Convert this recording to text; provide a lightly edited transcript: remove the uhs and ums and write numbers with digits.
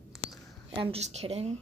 I'm just kidding.